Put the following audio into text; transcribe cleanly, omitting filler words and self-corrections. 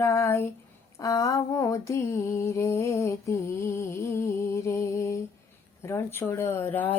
આવો ધીરે ધીરે. રણછોડ રાય.